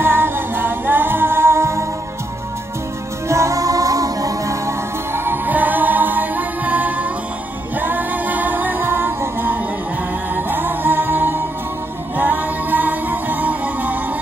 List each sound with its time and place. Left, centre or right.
0.0 s music: right
3.3 s music: right
5.1 s music: right